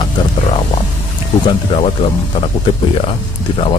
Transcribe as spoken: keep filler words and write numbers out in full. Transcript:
Agar terawat. Bukan dirawat dalam tanda kutip ya, dirawat.